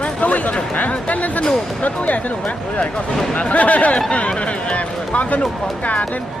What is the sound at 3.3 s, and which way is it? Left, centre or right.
Speech, left.